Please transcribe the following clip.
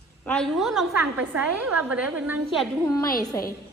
ວ່າຢູ່ນ້ອງຊ້າງໄປໃສ ວ່າບໍ່ໄດ້ໄປນັ່ງຂຽດຢູ່ຮົ່ມໄມ້ໃສ.